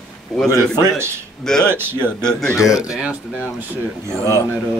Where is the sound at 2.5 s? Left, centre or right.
Left.